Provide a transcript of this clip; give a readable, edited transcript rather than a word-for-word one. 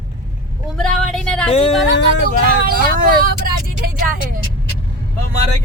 ઉમરાવાળીને રાજી કરો તો ડુંગરાવાળી આપોઆપ રાજી થઈ જાહે. મારે.